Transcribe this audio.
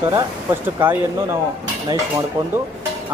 First ಕಾಯಿಯನ್ನು ನಾವು nice ಮಾಡಿಕೊಂಡು.